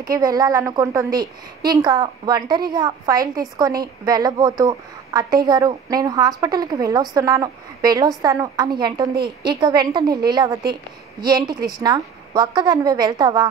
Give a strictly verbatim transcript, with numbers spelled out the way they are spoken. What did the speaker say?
వెళ్ళాలనుకుంటుంది. ఇంకా ఒంటరిగా ఫైల్ తీసుకొని వెళ్ళబోతూ, అత్తయ్య గారు నేను హాస్పిటల్కి వెళ్ళొస్తున్నాను వెళ్ళొస్తాను అని అంటుంది. ఇక వెంటనే లీలావతి, ఏంటి కృష్ణ ఒక్కదానివే వెళ్తావా?